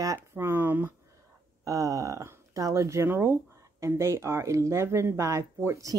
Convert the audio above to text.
Got from Dollar General, and they are 11 by 14.